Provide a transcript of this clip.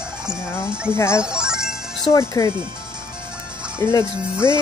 Now we have Sword Kirby. It looks